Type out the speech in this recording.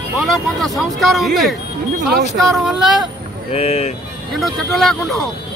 మాలో కొంత సంస్కారం ఉంది. సంస్కారం వల్లే నిన్ను తిట్టలేకుండా.